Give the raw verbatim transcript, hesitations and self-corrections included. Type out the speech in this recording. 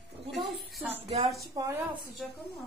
Bu da gerçi bayağı sıcak ama.